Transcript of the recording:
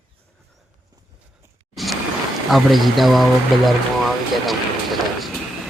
આપણે સીધા બજારમાં આવી ગયા હતા કદાચ.